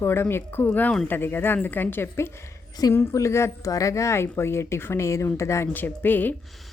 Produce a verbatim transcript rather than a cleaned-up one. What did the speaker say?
పోవడం ఎక్కువగా ఉంటుంది కదా, అందుకని చెప్పి సింపుల్గా త్వరగా అయిపోయే టిఫిన్ ఏది ఉంటుందా అని చెప్పి.